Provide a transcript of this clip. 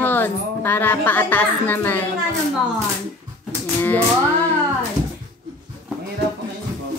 Para paataas naman. Nga naman. Yan. Yun. Mahirap pa kayo ba?